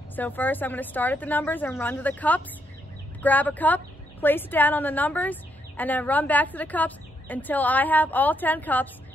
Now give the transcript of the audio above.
So first I'm going to start at the numbers and run to the cups, grab a cup, place it down on the numbers, and then run back to the cups until I have all 10 cups.